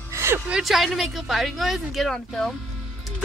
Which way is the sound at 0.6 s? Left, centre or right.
Centre.